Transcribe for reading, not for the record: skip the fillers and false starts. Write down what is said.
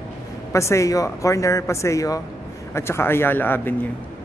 Paseo, corner Paseo at saka Ayala Avenue.